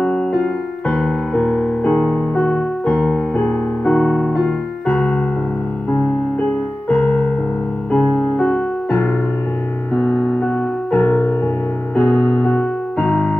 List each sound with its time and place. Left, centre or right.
0.8 s music: centre
2.4 s keyboard: centre
3.3 s music: centre
4.8 s keyboard: left
8.1 s music: left; by 12.2 s centre
12.4 s keyboard: centre